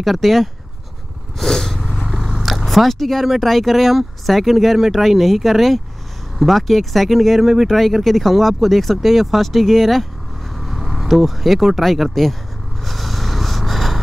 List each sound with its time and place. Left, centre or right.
0.0 s speech: centre
1.4 s vehicle: centre
1.9 s vehicle: centre
2.5 s speech: centre
12.8 s vehicle: centre